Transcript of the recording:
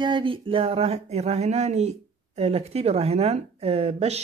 لە ڕاهێنانی لە کتێبی ڕاهێنان بەش.